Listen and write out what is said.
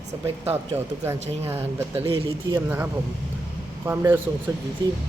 สเปคตอบโจทย์ทุกการใช้งานแบตเตอรี่ลิเธียมนะครับผม ความเร็วสูงสุดอยู่ที่